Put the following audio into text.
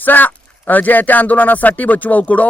जे आहे त्या आंदोलनासाठी बच्चूभाऊ कडू.